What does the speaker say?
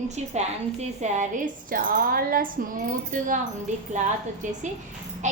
మంచి ఫ్యాన్సీ శారీస్, చాలా స్మూత్గా ఉంది క్లాత్ వచ్చేసి.